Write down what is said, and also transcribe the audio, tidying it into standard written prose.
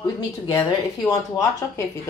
With me together. If you want to watch, okay. If you